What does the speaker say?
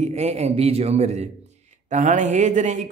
اي ۽ بي جي عمر جي. ته هاڻي هي جڏهن.